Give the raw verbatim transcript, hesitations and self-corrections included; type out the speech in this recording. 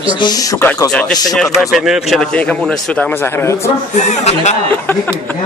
Šukat kozla, Já tě stejně, až bude pět minut před, tak tě někam unesu tam zahrát.